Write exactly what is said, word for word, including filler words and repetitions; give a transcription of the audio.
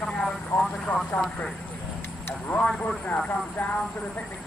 Coming out onto cross country. As Ryan Woods now comes down to the picnic.